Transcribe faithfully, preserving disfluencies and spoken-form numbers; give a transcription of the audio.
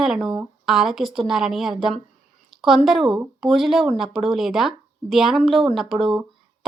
ఆలకిస్తున్నారని అర్థం. కొందరు పూజలో ఉన్నప్పుడు లేదా ధ్యానంలో ఉన్నప్పుడు.